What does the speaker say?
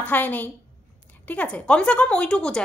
মাথায় নেই, ঠিক আছে? কমসে কম ওইটুকু।